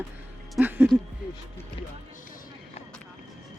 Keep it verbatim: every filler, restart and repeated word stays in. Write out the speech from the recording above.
Fish.